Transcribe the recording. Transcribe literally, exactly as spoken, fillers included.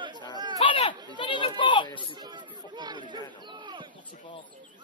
Connor, get in the box!